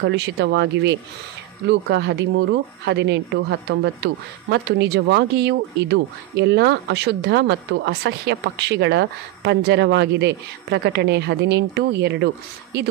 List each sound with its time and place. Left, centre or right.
0.0 s speech: right